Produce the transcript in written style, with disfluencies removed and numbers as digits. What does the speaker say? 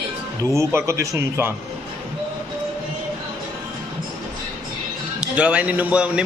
धूप और कति सुनसान। चलो भाई नींबू।